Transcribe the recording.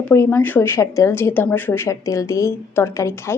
পরিমাণ সরিষার তেল, যেহেতু আমরা সরিষার তেল দিয়েই তরকারি খাই।